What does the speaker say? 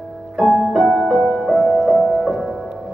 (no speech)